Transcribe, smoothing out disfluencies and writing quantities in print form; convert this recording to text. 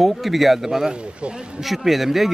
Soğuk gibi geldi bana. Üşütmeyelim diye.